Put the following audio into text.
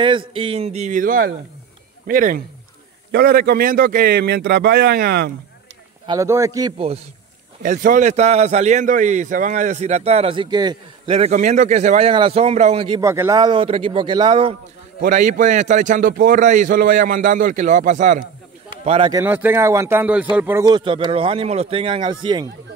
Es individual. Miren, yo les recomiendo que mientras vayan a los dos equipos, el sol está saliendo y se van a deshidratar, así que les recomiendo que se vayan a la sombra, un equipo a aquel lado, otro equipo a aquel lado. Por ahí pueden estar echando porra y solo vayan mandando el que lo va a pasar, para que no estén aguantando el sol por gusto, pero los ánimos los tengan al 100.